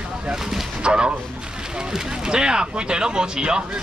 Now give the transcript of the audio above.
大拢，这啊，规块拢无饲哦。